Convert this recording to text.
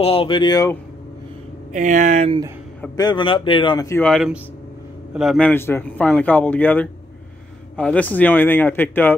Haul video and a bit of an update on a few items that I've managed to finally cobble together. This is the only thing I picked up.